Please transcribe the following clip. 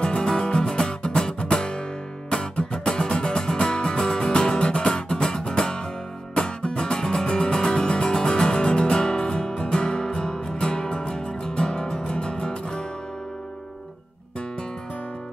(no speech)